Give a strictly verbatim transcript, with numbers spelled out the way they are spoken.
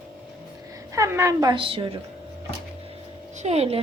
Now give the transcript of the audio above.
Hemen başlıyorum. Şöyle.